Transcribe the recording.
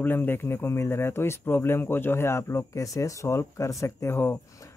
देखने को मिल रहा है। तो इस प्रॉब्लम को जो है आप लोग कैसे सॉल्व कर सकते हो।